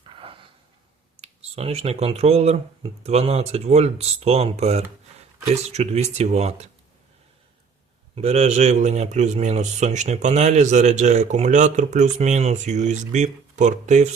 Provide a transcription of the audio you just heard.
Сонячний контролер 12 вольт 100 ампер, 1200 Вт. Бере живлення плюс-мінус сонячної панелі, заряджає акумулятор плюс-мінус, USB, порти.